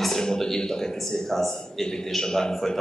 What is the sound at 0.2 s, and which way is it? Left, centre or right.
A man's voice, centre.